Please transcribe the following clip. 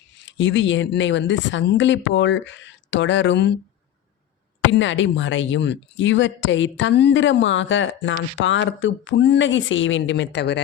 இது என்னை சங்கிலி போல் தொடரும், பின்னாடி மறையும். இவற்றை தந்திரமாக நான் பார்த்து புன்னகை செய்ய வேண்டுமே தவிர.